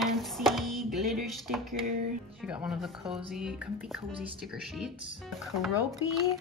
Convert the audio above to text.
Fancy glitter sticker. She got one of the cozy, comfy cozy sticker sheets. A Keroppi.